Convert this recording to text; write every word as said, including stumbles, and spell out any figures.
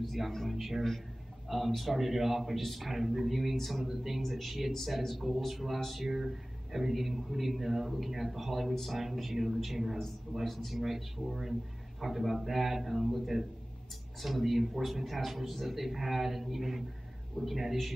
Who's the outgoing chair, um, started it off by just kind of reviewing some of the things that she had set as goals for last year, everything including uh, looking at the Hollywood sign, which you know the chamber has the licensing rights for, and talked about that, um, looked at some of the enforcement task forces that they've had, and even looking at issues.